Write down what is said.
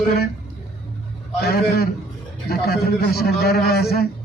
তাইফের যে কাফেরদের সর্দাররা আছে।